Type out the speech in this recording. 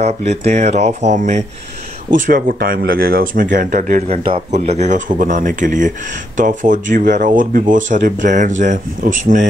आप लेते हैं रॉ फॉर्म में, उस पर आपको टाइम लगेगा, उसमें घंटा डेढ़ घंटा आपको लगेगा उसको बनाने के लिए। तो आप फौजी वगैरह और भी बहुत सारे ब्रांड्स हैं, उसमें।